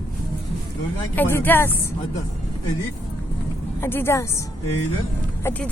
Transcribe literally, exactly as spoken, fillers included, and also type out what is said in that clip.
Lolin hangi mayo? Adidas. Adidas. Elif, Adidas. Eylül. Adidas.